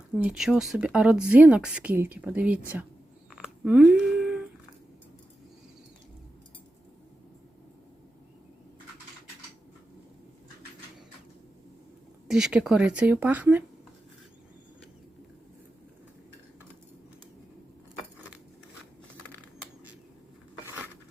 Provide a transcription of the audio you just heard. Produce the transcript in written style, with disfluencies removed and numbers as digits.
Нічого собі. А родзинок скільки, подивіться. Трішки корицею пахне.